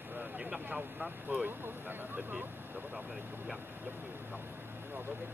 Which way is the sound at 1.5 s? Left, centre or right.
Right.